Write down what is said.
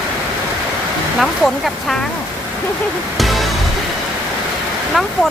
น้ำฝนกับช้าง น้ำฝน